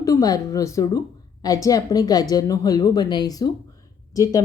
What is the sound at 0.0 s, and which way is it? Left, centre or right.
A woman's voice, centre.